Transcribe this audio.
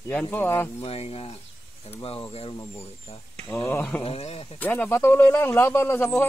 Yan po ah. May nga trabaho kay aron mabuhi ta. Oo. Yan, patuloy lang, laban lang sa buhay.